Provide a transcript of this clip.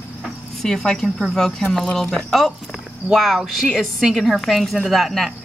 See if I can provoke him a little bit. Oh, wow, she is sinking her fangs into that neck.